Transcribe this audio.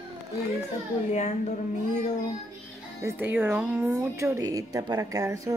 Y está Julián dormido. Lloró mucho ahorita para quedarse.